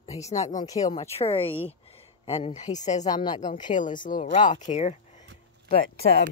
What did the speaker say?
He's not going to kill my tree. And he says I'm not going to kill his little rock here. But